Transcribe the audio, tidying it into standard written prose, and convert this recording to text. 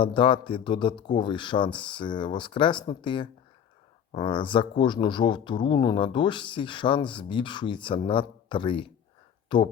Надати додатковий шанс воскреснути. За кожну жовту руну на дошці шанс збільшується на 3.